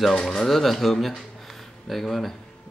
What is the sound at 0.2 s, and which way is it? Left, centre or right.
Speech, centre.